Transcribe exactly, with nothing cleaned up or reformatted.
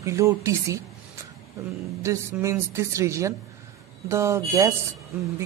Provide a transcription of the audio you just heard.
Below T C, um, this means this region, the gas.